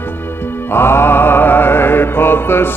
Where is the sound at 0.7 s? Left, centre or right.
Left.